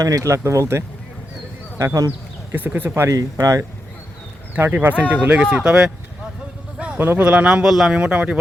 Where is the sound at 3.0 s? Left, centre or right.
Right.